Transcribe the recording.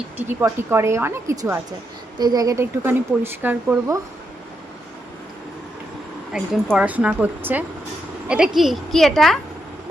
টিকটিকি পটি করে, অনেক কিছু আছে। তো এই জায়গাটা একটুখানি পরিষ্কার করব। একজন পড়াশোনা করছে। এটা কি কি এটা?